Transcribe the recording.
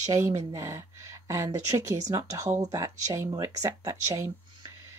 Shame in there. And the trick is not to hold that shame or accept that shame.